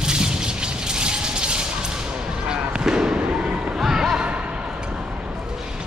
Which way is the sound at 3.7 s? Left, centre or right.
Centre.